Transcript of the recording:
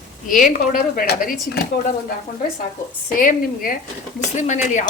ಏನು ಪೌಡರು ಬೇಡ, ಬರೀ ಚಿಲ್ಲಿ ಪೌಡರ್ ಒಂದು ಹಾಕೊಂಡ್ರೆ ಸಾಕು. ಸೇಮ್ ನಿಮಗೆ ಮುಸ್ಲಿಂ ಮನೇಲಿ ಯಾವ